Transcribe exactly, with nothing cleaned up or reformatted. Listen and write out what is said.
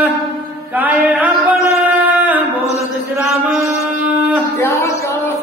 काय आपण बोलत श्रीराम. त्या काळात.